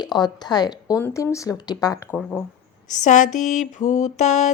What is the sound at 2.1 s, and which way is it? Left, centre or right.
Speech, centre.